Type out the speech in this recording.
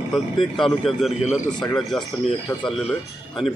प्रत्येक तालुक्यात जर गेलं तर सगळ्यात जास्त मी एकटा चाललेलो आहे आणि.